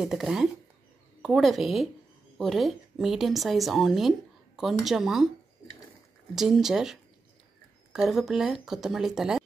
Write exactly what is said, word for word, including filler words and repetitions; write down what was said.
சேர்த்துக்கிறேன். கூடவே ஒரு medium size onion, கொஞ்சமாக ஜிஞ்சர், கருவேப்பிலை, கொத்தமல்லி தழை.